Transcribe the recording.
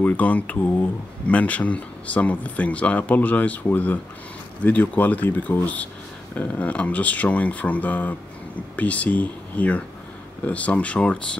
We're going to mention some of the things. I apologize for the video quality because I'm just showing from the PC here some charts.